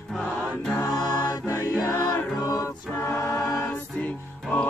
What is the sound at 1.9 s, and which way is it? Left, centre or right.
Music, centre.